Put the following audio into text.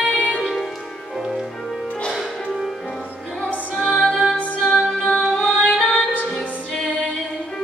No song unsung, no wine untasted.